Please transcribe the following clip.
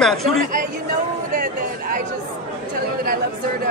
Match. Who do you know that I just tell you that I love Zerda.